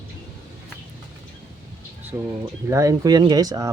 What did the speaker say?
So hilain ko yan guys.